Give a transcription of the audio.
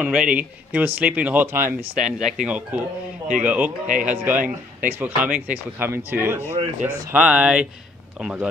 Ready. He was sleeping the whole time. He's standing, acting all cool. Here you go, Ook. Hey, how's it going? Thanks for coming. Thanks for coming to. Yes, hi. Oh my god.